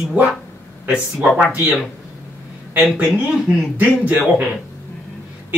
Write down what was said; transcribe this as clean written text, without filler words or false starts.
Asiwawadeɛ no, mpanin hunu danger ɛwɔ ho.